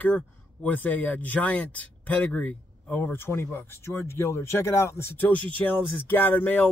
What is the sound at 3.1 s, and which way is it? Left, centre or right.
Speech, left.